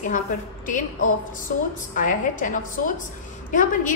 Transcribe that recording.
यहाँ पर 10 of swords आया है, 10 ऑफ सोर्ड्स। यहाँ पर ये